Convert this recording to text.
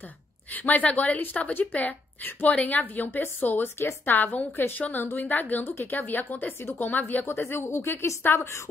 Mas agora ele estava de pé. Porém, haviam pessoas que estavam questionando, indagando o que que havia acontecido, como havia acontecido, o que que estava,